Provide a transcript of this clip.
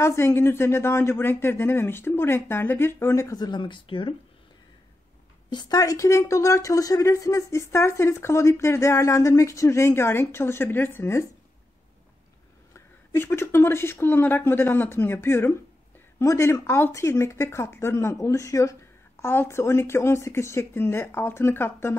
Beyaz rengin üzerine daha önce bu renkleri denememiştim. Bu renklerle bir örnek hazırlamak istiyorum. İster iki renkli olarak çalışabilirsiniz, isterseniz kalan ipleri değerlendirmek için rengarenk çalışabilirsiniz. 3,5 numara şiş kullanarak model anlatımını yapıyorum. Modelim 6 ilmek ve katlarından oluşuyor. 6, 12, 18 şeklinde altını katlarını